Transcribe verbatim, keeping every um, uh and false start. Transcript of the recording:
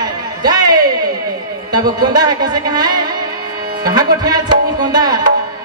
जय। तब कोंदा है कैसे कहा है, कहाँ गोठिया छे कोंदा।